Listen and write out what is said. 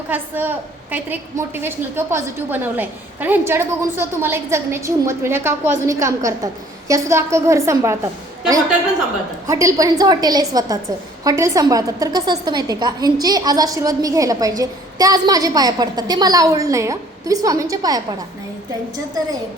खास काहीतरी एक मोटिवेशनल किंवा पॉझिटिव्ह बनवलं आहे, कारण ह्यांच्याकडे बघून सुद्धा तुम्हाला एक जगण्याची हिंमत मिळेल. ह्या काकू अजूनही काम करतात, ह्या सुद्धा अख्खं घर सांभाळतात. त्या हॉटेल पण सांभाळतात. हॉटेल पण, ह्यांचं हॉटेल आहे स्वतःचं, हॉटेल सांभाळतात. तर कसं असतं माहिती आहे का, ह्यांचे आज आशीर्वाद मी घ्यायला पाहिजे, ते आज माझे पाया पडतात, ते मला आवडलं नाही हं. तुम्ही स्वामींच्या पाया पडा. नाही, त्यांच्या तर आहे.